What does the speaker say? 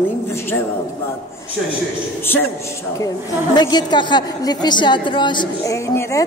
87 עוד מעט. 6, 6. 6. כן. נגיד ככה, לפי שאת רואה נראית.